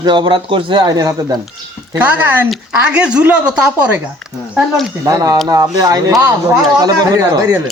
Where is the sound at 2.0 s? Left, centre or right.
Right.